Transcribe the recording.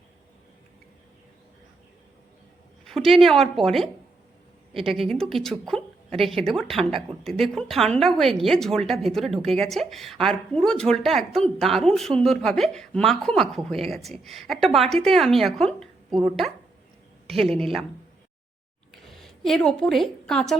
ফুটিয়ে নেওয়ার পরে এটাকে কিন্তু কিছুক্ষণ রেখে দেবো ঠান্ডা করতে। দেখুন ঠান্ডা হয়ে গিয়ে ঝোলটা ভেতরে ঢুকে গেছে আর পুরো ঝোলটা একদম দারুণ সুন্দরভাবে মাখো মাখো হয়ে গেছে। একটা বাটিতে আমি এখন পুরোটা ঢেলে নিলাম। এর ওপরে কাঁচা